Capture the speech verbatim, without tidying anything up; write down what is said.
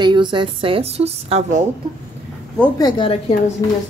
Os excessos à volta. Vou pegar aqui as minhas